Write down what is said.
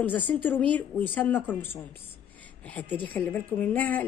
The centromere ويسمى chromosomes. الحتة دي خلي بالكم منها.